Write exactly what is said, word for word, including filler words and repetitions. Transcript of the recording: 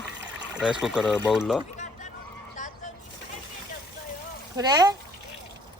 Rice cooker బౌల్లో. 그래?